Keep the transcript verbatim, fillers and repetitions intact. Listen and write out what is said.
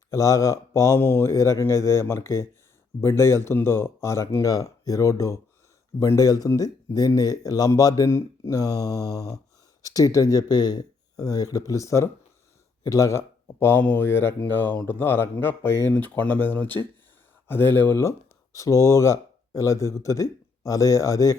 ఇలాగ పాము ఏ రకంగా అయితే మనకి బెండ్ అయ్యి వెళ్తుందో ఆ రకంగా ఈ రోడ్డు బెండ్ అయ్యి వెళ్తుంది. దీన్ని లంబార్డిన్ స్ట్రీట్ అని చెప్పి ఇక్కడ పిలుస్తారు. ఇట్లాగా పాము ఏ రకంగా ఉంటుందో ఆ రకంగా పై నుంచి కొండ మీద నుంచి అదే లెవెల్లో స్లోగా ఇలా దిగుతుంది. అదే అదే.